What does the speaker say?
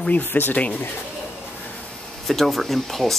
Revisiting the Dover Impulse.